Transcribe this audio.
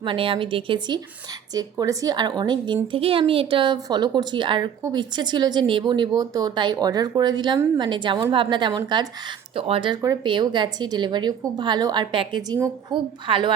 মানে আমি দেখেছি, চেক করেছি, আর অনেক দিন থেকেই আমি এটা ফলো করছি। আর খুব ইচ্ছে ছিল যে নেবো নেবো, তো তাই অর্ডার করে দিলাম। মানে যেমন ভাবনা তেমন কাজ। তো অর্ডার করে পেয়েও গেছি। ডেলিভারিও খুব ভালো আর প্যাকেজিংও খুব ভালো।